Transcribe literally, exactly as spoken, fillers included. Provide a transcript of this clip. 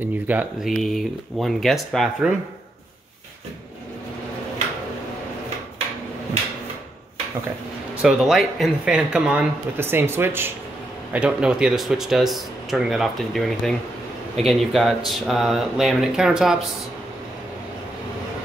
Then you've got the one guest bathroom. Okay, so the light and the fan come on with the same switch. I don't know what the other switch does. Turning that off didn't do anything. Again, you've got uh, laminate countertops.